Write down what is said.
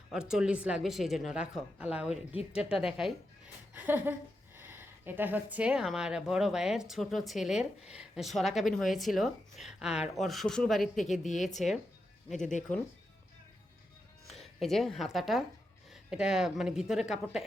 ওর 40 লাগবে, সেই জন্য রাখো। আল্লাহ, ওই গিফটেরটা দেখাই। এটা হচ্ছে আমার বড় ভাইয়ের ছোট ছেলের সরাকাবিন হয়েছিল, আর ওর শ্বশুর বাড়ির থেকে দিয়েছে। এই যে দেখুন, এই যে হাতাটা, এটা মানে ভিতরে কাপড়টা।